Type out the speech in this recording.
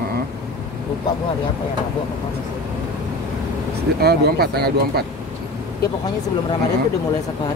Lupa gua hari apa ya, Rabu apa Kamis ya? 24, tanggal 24. Ya pokoknya sebelum Ramadan tuh udah mulai satu hari.